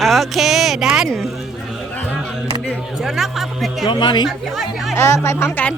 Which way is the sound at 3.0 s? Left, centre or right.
Centre.